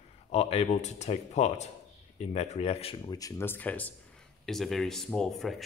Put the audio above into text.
are able to take part in that reaction, which in this case is a very small fraction.